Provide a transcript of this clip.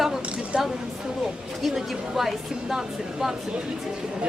Самим віддаленим селом. Іноді буває 17, 20, 30 кілометрів.